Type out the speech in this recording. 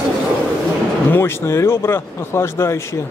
Мощные ребра охлаждающие.